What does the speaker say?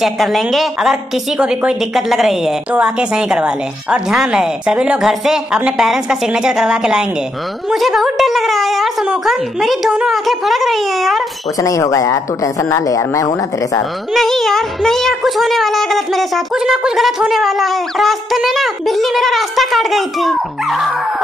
Check कर लेंगे। अगर किसी को भी कोई दिक्कत लग रही है तो आके सही करवा ले। और ध्यान रहे, सभी लोग घर से अपने पेरेंट्स का सिग्नेचर करवा के लाएंगे। मुझे बहुत डर लग रहा है यार समोखन, मेरी दोनों आंखें फड़क रही हैं यार। कुछ नहीं होगा यार, तू टेंशन ना ले यार, मैं हूँ ना तेरे साथ। नहीं यार, नहीं यार, कुछ होने वाला है गलत मेरे साथ, कुछ ना कुछ गलत होने वाला है। रास्ते में ना बिल्ली मेरा रास्ता काट गई थी।